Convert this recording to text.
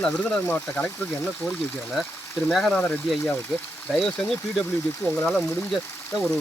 நான் விருதுநகர் மாவட்ட கலெக்டருக்கு என்ன கோரிக்கை வைக்கிறேன்னா, திரு மேகநாத ரெட்டி ஐயாவுக்கு தயவு செஞ்சு பிடபிள்யூடிக்கு உங்களால் முடிஞ்ச ஒரு